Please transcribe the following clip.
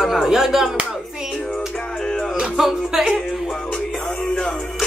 No, Young, Dumb, and Broke. See? You know what I'm saying?